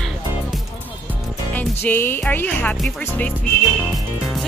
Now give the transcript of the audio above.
And Jay, are you happy for today's video?